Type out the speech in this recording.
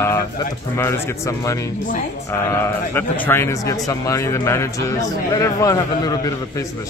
Let the promoters get some money. Let the trainers get some money, the managers. Let everyone have a little bit of a piece of the